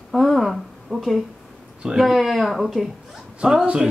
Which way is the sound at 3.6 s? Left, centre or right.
Right.